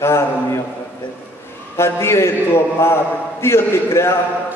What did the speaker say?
Caro mio fratello, ma Dio è tuo padre, Dio ti creato.